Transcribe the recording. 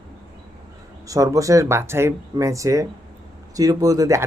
সর্বশেষ বাছাই ম্যাচে চিরপ্রতিদ্বন্দ্বী।